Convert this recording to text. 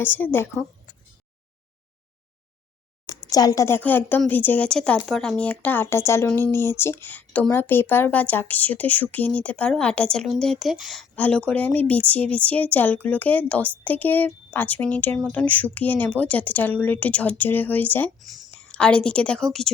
গেছে। দেখো চালটা দেখো একদম ভিজে গেছে। তারপর আমি একটা আটা চালুনি নিয়েছি, তোমরা পেপার বা যা কিছুতে শুকিয়ে নিতে পারো। আটা চালুনিতে ভালো করে আমি বিছিয়ে বিছিয়ে চালগুলোকে 10 থেকে 5 মিনিটের মতন শুকিয়ে নেব, যাতে চালগুলো একটু ঝরঝরে হয়ে যায়। আর এদিকে দেখো কিছু।